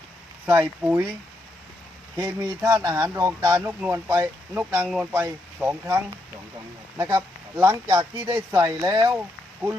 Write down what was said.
ใส่ปุ๋ย เคมีธาตุอาหารรองตานกนวลไปนกนางนวลไปสองครั้ง สองครั้งครับ นะครับ หลังจากที่ได้ใส่แล้วคุณ